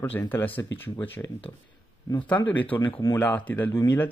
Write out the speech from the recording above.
Presente l'S&P 500. Notando i ritorni cumulati dal 2000